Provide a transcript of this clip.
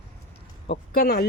ഒക്കെ നല്ല.